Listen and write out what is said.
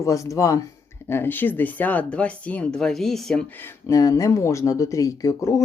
У вас 2,60, 2,7, 2,8, не можна до трійки округлювати.